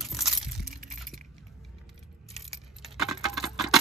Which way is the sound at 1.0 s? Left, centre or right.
Centre.